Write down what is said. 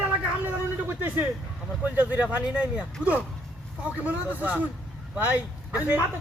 এলাকা আমনে জানুন এটা করতেছে। আমার কলজা জুড়ে পানি নাই মিয়া। বুঝো পাও কি মনে হচ্ছে শুন। ভাই। আমি মাথা।